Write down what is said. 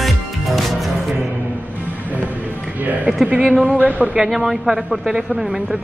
Estoy pidiendo un Uber porque han llamado a mis padres por teléfono y me he entretenido.